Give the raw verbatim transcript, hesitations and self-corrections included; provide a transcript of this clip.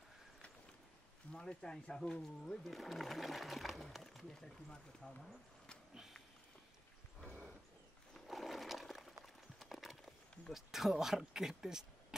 मलाई चाहिन्छ हो है, व्यक्ति मात्र छ भने। जस्तो अर्कै त्यस्तो।